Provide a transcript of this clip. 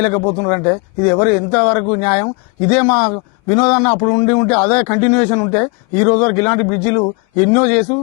చేయలేకపోతున్నారంటే ఇది ఎవరు ఎంతవరకు న్యాయం? ఇదే మా వినోదాన్ని అప్పుడు ఉండి ఉంటే అదే కంటిన్యూషన్ ఉంటే ఈ రోజు వరకు ఇలాంటి బ్రిడ్జిలు ఎన్నో చేసి.